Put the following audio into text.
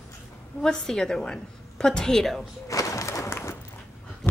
What's the other one? Potato.